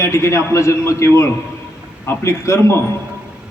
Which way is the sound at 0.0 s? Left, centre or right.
Left.